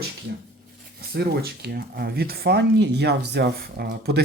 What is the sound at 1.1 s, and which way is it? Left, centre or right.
Speech, right.